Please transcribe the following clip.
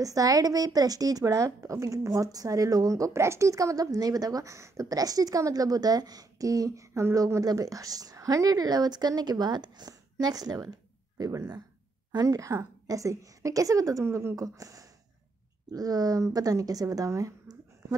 Side में ही Prestige पड़ा है। अभी बहुत सारे लोगों को प्रेस्टीज का मतलब नहीं पता होगा, तो प्रेस्टीज का मतलब होता है कि हम लोग मतलब 100 लेवल्स करने के बाद नेक्स्ट लेवल पे बढ़ना। 100, हाँ ऐसे ही। मैं कैसे बताऊँ तुम लोगों को, पता नहीं कैसे बताऊँ मैं।